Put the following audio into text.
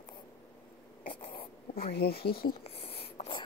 Reese.